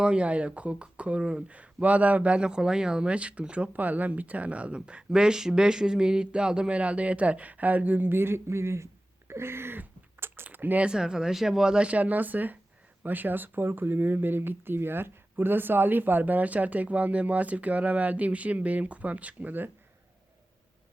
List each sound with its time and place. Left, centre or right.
0.0 s speech: right
10.8 s speech: centre; by 19.7 s right